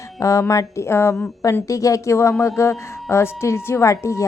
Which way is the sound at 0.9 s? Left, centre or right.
Left.